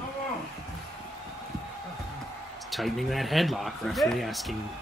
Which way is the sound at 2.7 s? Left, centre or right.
Centre.